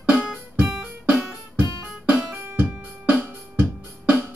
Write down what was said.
(no speech)